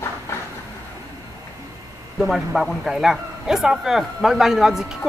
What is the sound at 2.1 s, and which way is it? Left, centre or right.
A man's voice, centre.